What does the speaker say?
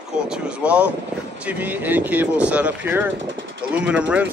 Cool too as well. TV and cable set up here. Aluminum rims.